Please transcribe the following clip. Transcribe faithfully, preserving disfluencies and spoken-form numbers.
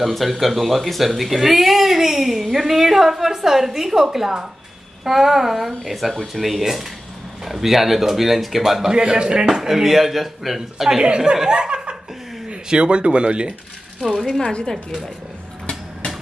Consult कर दूंगा कि सर्दी के लिए। Really, you need her for सर्दी खोकला. हाँ. ऐसा कुछ नहीं है, अभी जाने दो, अभी लंच के बाद बात We are just friends. We are just friends again. शेव पण तू बनवली आहे? हो, ही माझी ताटली आहे, by the way.